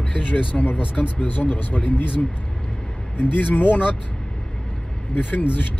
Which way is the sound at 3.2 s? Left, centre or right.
Left.